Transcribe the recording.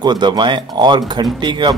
को दबाएं और घंटी का।